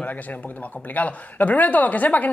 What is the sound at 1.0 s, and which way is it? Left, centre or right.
Speech, left.